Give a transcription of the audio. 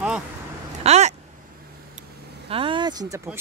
아! 아, 진짜.